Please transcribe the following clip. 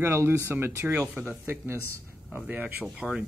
You're going to lose some material for the thickness of the actual parting.